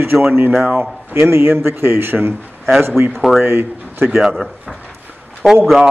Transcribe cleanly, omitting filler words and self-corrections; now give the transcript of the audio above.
Join me now in the invocation as we pray together. O God,